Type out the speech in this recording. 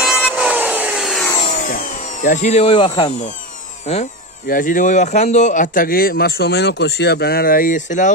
Y allí le voy bajando, ¿eh? Y allí le voy bajando hasta que más o menos consiga aplanar ahí ese lado.